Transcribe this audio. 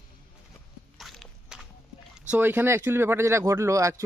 so এইখানে actually ব্যাপারটা যেটা ঘটলো,